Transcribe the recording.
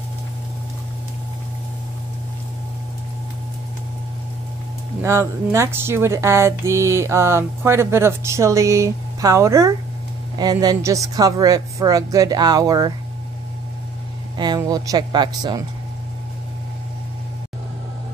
Now next you would add the quite a bit of chili powder and then just cover it for a good hour, and we'll check back soon.